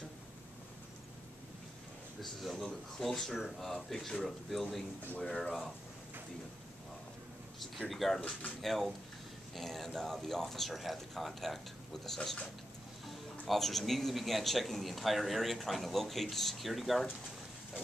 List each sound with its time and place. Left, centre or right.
2.2 s speech: centre
7.9 s speech: centre
8.2 s speech: left
8.5 s speech: centre